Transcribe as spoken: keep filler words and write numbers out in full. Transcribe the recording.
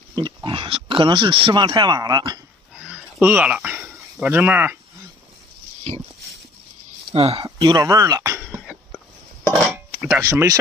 可能是吃饭太晚了，饿了，把这面，嗯，有点味儿了，但是没事。